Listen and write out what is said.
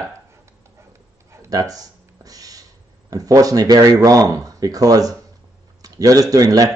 That's unfortunately very wrong, because you're just doing left